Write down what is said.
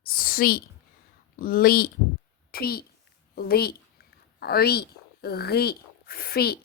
C, லி, தி, லி, ரி, ரி, ஃபி.